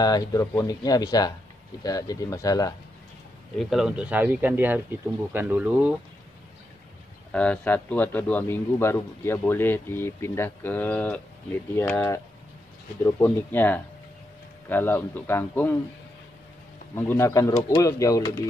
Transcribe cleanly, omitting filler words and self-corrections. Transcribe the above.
Hidroponiknya bisa, tidak jadi masalah. Jadi kalau untuk sawi kan dia harus ditumbuhkan dulu 1 atau 2 minggu baru dia boleh dipindah ke media hidroponiknya. Kalau untuk kangkung menggunakan rockwool jauh lebih